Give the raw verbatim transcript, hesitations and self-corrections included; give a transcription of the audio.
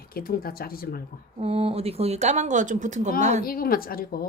기둥 다 자르지 말고. 어, 어디 거기 까만 거 좀 붙은 것만. 어, 이것만 자르고.